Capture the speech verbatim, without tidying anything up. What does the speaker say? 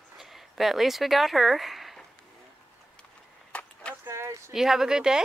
But at least we got her. Okay. You have a good day.